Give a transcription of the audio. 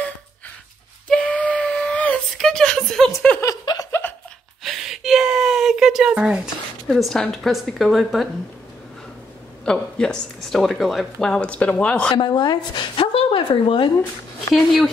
Yes! Good job, Zelda! Yay! Good job! All right, it is time to press the go live button. Oh, yes, I still want to go live. Wow, it's been a while. Am I live? Hello, everyone. Can you